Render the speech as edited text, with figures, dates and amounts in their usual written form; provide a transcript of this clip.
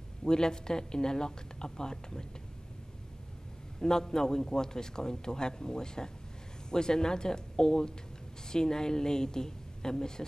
We left her in a locked apartment, not knowing what was going to happen with her, with another old senile lady, a Mrs.